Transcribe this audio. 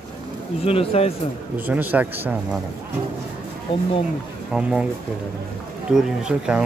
Uzuni 80. Uzuni 80 mana. Hammomga. Hammomga qo'yiladi. 4 so'm.